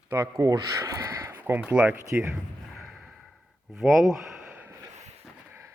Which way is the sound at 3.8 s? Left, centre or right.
Centre.